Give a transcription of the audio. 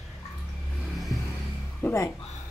Các bạn.